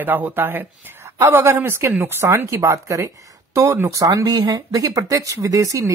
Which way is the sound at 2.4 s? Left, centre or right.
Right.